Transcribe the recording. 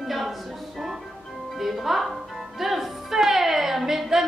Car ce sont des bras de fer, mesdames.